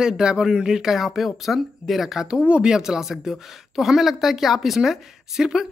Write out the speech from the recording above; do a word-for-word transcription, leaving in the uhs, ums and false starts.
Driver unit का यहाँ पे ऑप्शन दे रखा है, तो वो भी आप चला सकते हो। तो हमें लगता है कि आप इसमें सिर्फ।